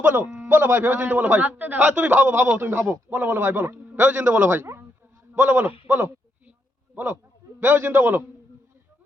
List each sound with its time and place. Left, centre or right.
0.4 s a man's voice: right
3.1 s a man's voice: right
4.0 s a man's voice: right